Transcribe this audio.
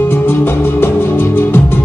(no speech)